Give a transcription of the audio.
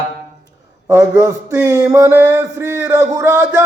अगस्ती मने श्री रघुराजा.